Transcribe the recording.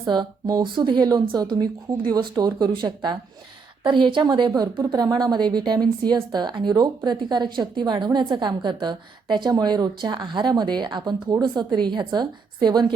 असं मौसूद हे लोणचं तुम्ही खूप दिवस स्टोअर करू शकता. तर ह्याच्यामध्ये भरपूर प्रमाणामध्ये व्हिटॅमिन सी असतं आणि रोगप्रतिकारक शक्ती वाढवण्याचं काम करतं. त्याच्यामुळे रोजच्या आहारामध्ये आपण थोडंसं तरी ह्याचं सेवन.